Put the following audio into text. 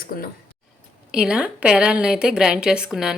ఇలా పేలాలను అయితే గ్రైండ్ చేసుకున్నాను.